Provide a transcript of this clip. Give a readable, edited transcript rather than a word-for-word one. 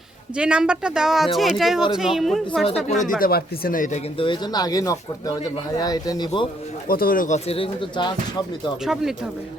যে নাম্বারটা দেওয়া আছে এটাই হচ্ছে imo WhatsApp number. করে দিতে পারতেছে না এটা, কিন্তু এই জন্য আগেই নক করতে হবে যে ভাইয়া এটা নিব, কত করে গছ, এটা কিন্তু যা আছে সব নিতে হবে। সব নিতে হবে।